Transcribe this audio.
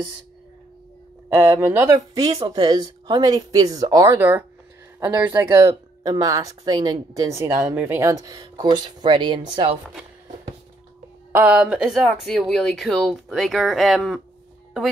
Another face of his. How many faces are there? And there's like a mask thing, I didn't see that in the movie. And of course, Freddy himself. Is actually a really cool figure.